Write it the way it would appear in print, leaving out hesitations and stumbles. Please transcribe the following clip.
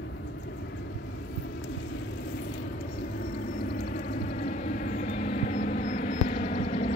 (no speech)